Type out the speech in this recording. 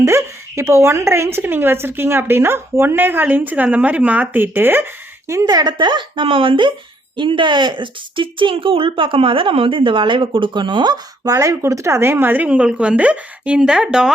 வந்து இப்போ 1.5 இன்ச்சுக்கு நீங்கள் வச்சுருக்கீங்க அப்படின்னா 1.25 இன்ச்சுக்கு அந்த மாதிரி மாற்றிட்டு இந்த இடத்த நம்ம வந்து இந்த ஸ்டிச்சிங்க்கு உள்பக்கமாக தான் நம்ம வந்து இந்த வளைவை கொடுக்கணும். வளைவு கொடுத்துட்டு அதே மாதிரி உங்களுக்கு வந்து இந்த